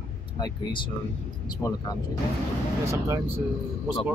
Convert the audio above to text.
Like Greece or smaller countries. Yeah, sometimes most.